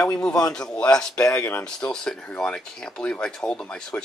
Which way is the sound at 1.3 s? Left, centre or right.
Left.